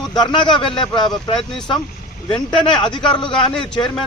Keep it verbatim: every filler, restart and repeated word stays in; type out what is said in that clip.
ధర్నాగా వెళ్ళే ప్ర- ప్రయత్నిస్తాం. వెంటనే అధికారులు కానీ చైర్మన్.